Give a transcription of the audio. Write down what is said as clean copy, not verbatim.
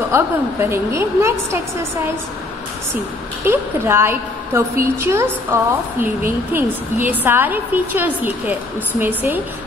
तो अब हम करेंगे next exercise. See, tick right the features of living things. ये सारे फीचर्स लिखे, उसमें से।